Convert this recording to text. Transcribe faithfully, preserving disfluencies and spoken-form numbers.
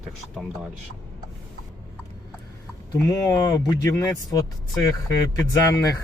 Що там далі. Тому будівництво цих підземних.